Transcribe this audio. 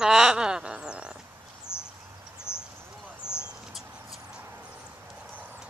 Good.